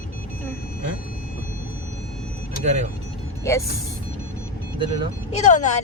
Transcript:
എനിക്കറിയോ? Yes. ഇതല്ലോ. ഇതൊന്നും.